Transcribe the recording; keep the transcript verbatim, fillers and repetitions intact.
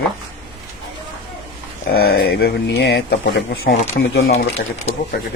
এইভাবে নিয়ে তারপরে সংরক্ষণের জন্য আমরা প্যাকেট করবো। প্যাকেট।